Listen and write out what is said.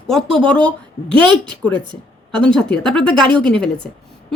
কত বড় গেট করেছে সাধন সাথীরা, তারপরে তো গাড়িও কিনে ফেলেছে।